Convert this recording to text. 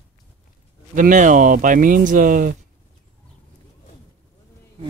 The mill by means of.